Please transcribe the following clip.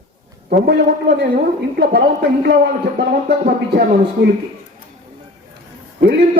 91లో నేను ఇంట్లో వాళ్ళు బలవంతంగా పంపించారు నన్ను స్కూల్కి. వెళ్ళిన.